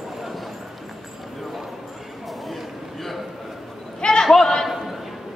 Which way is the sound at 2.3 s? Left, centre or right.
Centre.